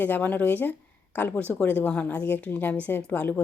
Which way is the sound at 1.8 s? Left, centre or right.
Centre.